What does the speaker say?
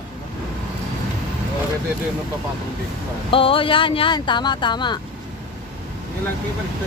Okay, ito yung papasok dito. Oo, yan. Tama, tama. Yung lang, balik.